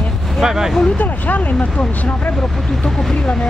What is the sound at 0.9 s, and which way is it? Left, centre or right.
Speech, left.